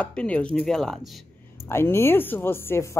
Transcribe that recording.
Pneus nivelados. Aí nisso você faz.